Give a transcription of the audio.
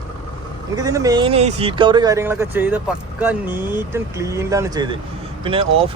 എനിക്കിതിന്റെ main ഈ seat cover കാര്യങ്ങളൊക്കെ ചെയ്ത് പക്ക നീറ്റ് ആൻഡ് ക്ലീനിലാണ് ചെയ്ത്. പിന്നെ ഓഫ്.